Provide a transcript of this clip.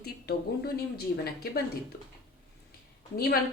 ತಗೊಂಡು ನಿಮ್ಮ ಜೀವನಕ್ಕೆ ಬಂದಿದ್ದು. ನೀವು.